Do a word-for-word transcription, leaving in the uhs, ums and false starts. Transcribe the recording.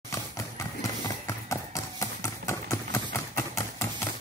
(no speech)